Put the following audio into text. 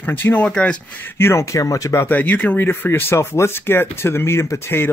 You know what, guys? You don't care much about that. You can read it for yourself. Let's get to the meat and potatoes.